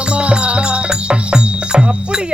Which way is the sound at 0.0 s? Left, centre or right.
Right.